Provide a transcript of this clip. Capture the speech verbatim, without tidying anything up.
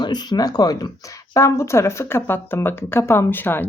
Üstüne koydum. Ben bu tarafı kapattım. Bakın kapanmış hali.